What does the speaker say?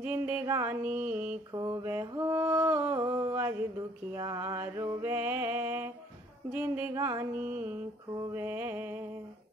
जिंदगानी खोवे हो, आज दुखिया रोवे जिंदगानी खोवे।